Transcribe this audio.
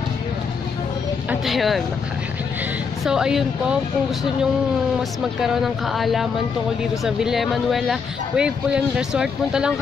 At ayun. So ayun po, kung gusto nyong mas magkaroon ng kaalaman tungkol dito sa Villa Emanuela Wave Pool and Resort, punta lang.